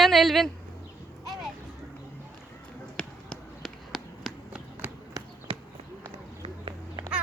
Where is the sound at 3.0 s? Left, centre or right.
Centre.